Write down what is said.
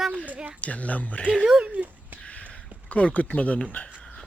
Lan buraya. Gel lan buraya. Geliyorum. Korkutmadan onu.